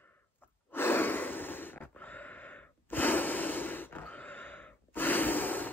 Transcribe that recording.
(no speech)